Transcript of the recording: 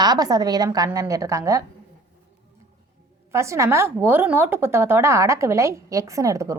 லாப சதவிகிதம் காண்கன்னு கேட்டிருக்காங்க. ஃபஸ்ட்டு நம்ம ஒரு நோட்டு புத்தகத்தோட அடக்க விலை எக்ஸ்ன்னு எடுத்துக்கிறோம்.